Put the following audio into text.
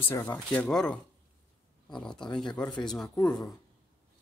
Observar aqui agora, ó. Olha lá, tá vendo que agora fez uma curva?